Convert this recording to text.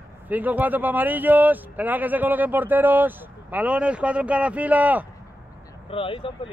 5-4 para amarillos. Esperad que se coloquen porteros. Balones, 4 en cada fila.